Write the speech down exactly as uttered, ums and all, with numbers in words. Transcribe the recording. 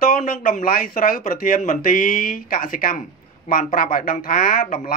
តនឹងតម្លៃស្រូវ ប្រធានមន្ទីរកសិកម្មបានប្រាប់ឲ្យដឹងថា តម្ល